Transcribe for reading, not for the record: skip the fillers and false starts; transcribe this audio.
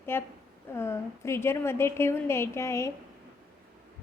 त्या फ्रीजरमध्ये ठेवून द्यायच्या आहे.